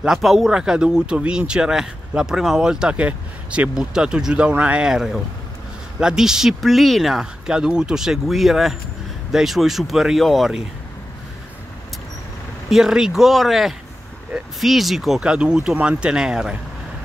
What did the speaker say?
La paura che ha dovuto vincere la prima volta che si è buttato giù da un aereo, la disciplina che ha dovuto seguire dai suoi superiori, il rigore fisico che ha dovuto mantenere.